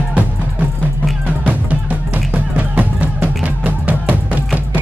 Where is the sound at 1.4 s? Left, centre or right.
Right.